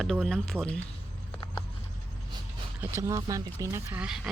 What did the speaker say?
โดนน้ำฝน เขาจะงอกมาแบบนี้นะคะ